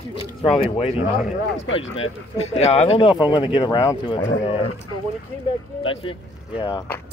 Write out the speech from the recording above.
It's probably waiting on it. It's probably just mad. Yeah, I don't know if I'm going to get around to it today. But when he came back in. Live stream? Yeah.